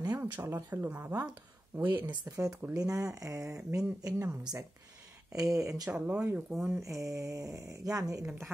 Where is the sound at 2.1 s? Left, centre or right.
Right.